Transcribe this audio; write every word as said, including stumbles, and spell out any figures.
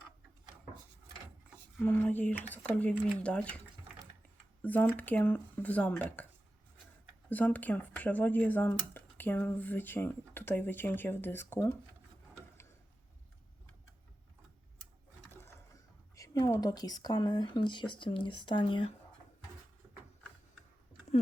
Mam nadzieję, że cokolwiek widać. Ząbkiem w ząbek. Ząbkiem w przewodzie, ząbkiem w wycię- tutaj wycięcie w dysku. Śmiało dociskamy, nic się z tym nie stanie.